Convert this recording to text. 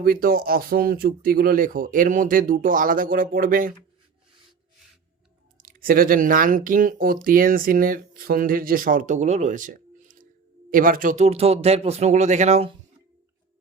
অসম চুক্তিগুলো লেখো। এর মধ্যে দুটো আলাদা করে পড়বে, সেটা হচ্ছে নানকিং ও তিয়েনসিনের সন্ধির যে শর্তগুলো রয়েছে। এবার চতুর্থ অধ্যায়ের প্রশ্নগুলো দেখে নাও।